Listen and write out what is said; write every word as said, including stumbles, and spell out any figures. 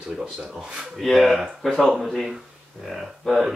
Until he got sent off. Yeah, Chris Madine. Yeah. But.